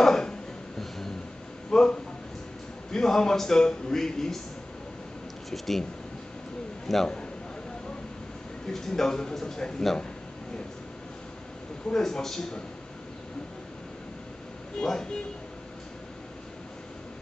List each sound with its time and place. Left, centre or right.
0.0 s a sound: centre
1.7 s a man's voice: centre
5.5 s speech: centre
6.9 s speech: centre
8.7 s a man's voice: centre
11.9 s a man's voice: centre
14.8 s a man's voice: centre